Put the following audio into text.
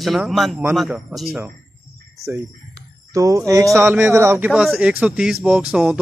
मन का। अच्छा सही। तो एक साल में अगर आपके पास 130 बॉक्स हों।